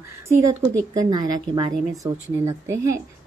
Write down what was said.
सीरत को देखकर नायरा के बारे में सोचने लगते हैं।